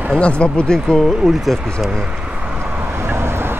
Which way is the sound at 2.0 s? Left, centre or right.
Centre.